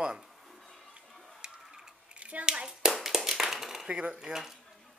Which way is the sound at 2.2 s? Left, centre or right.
Right.